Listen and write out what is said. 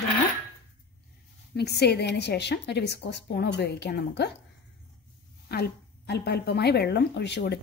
Mix ചെയ്തതിന് ശേഷം ഒരു വിസ്കോ സ്പൂൺ ഉപയോഗിക്കാം നമുക്ക്. അല്പമായി വെള്ളം ഒഴിച്ചു കൊടുത്ത്.